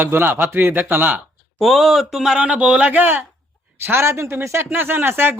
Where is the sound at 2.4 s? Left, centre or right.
Centre.